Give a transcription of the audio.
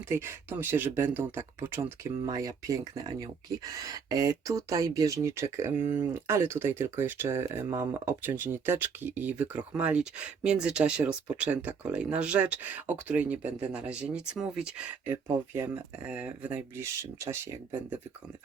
To myślę, że będą tak początkiem maja piękne aniołki. Tutaj bieżniczek, ale tutaj tylko jeszcze mam obciąć niteczki i wykrochmalić. W międzyczasie rozpoczęta kolejna rzecz, o której nie będę na razie nic mówić. Powiem w najbliższym czasie, jak będę wykonywać.